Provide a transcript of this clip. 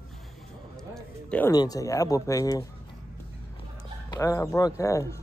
They don't even take Apple Pay here. Glad I brought cash.